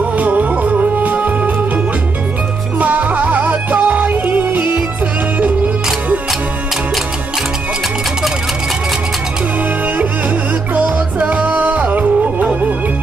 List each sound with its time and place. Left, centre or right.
0.2 s music: right
2.8 s music: right
10.7 s music: right